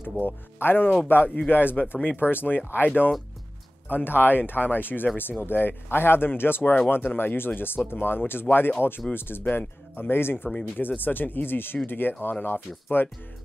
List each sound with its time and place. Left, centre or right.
0.2 s speech: left
3.9 s speech: left